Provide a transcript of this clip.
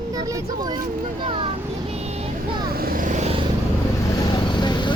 വിന്ററിലേക്ക് പോയി ഒന്നും കാണൂല. വേണ്ട.